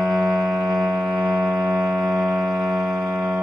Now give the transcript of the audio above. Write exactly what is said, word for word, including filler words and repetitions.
(no speech)